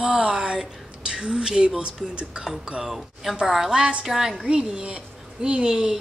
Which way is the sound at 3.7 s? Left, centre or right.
Right.